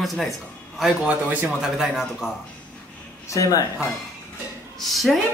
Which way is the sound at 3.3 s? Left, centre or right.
Left.